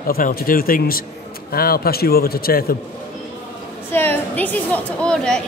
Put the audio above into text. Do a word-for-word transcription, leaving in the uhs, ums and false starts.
Of how to do things. I'll pass you over to Tatham. So this is what to order.